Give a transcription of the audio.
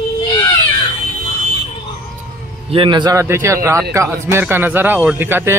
ये नज़ारा देखिए रात का अजमेर का नज़ारा, और दिखाते हैं।